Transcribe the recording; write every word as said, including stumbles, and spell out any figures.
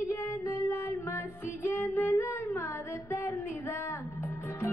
Lleno el alma, si lleno el alma de eternidad.